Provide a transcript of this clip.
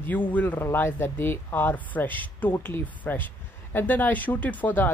You will realize that they are fresh, totally fresh. And then I shoot it for the